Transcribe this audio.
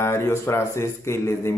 Varias frases que les.